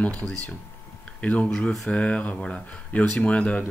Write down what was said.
Transition. Et donc je veux faire, voilà. Il y a aussi moyen de